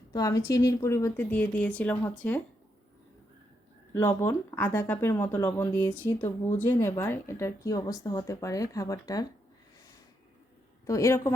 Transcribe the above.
তো আমি চিনির পরিবর্তে দিয়ে দিয়েছিলাম হচ্ছে লবণ, আধা কাপের মতো লবণ দিয়েছি। তো বুঝে নেবার এটার কি অবস্থা হতে পারে খাবারটার। তো এরকম।